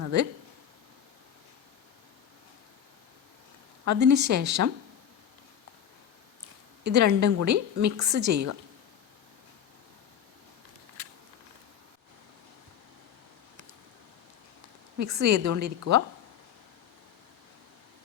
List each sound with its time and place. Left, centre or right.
0.0 s a sound: right
4.0 s a woman's voice: right
6.8 s a woman's voice: right
15.1 s a woman's voice: right